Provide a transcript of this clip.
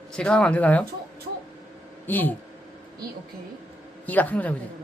제가 하면 안 되나요? 초, 초, 2. 2, 오케이. 2가 상자 그지?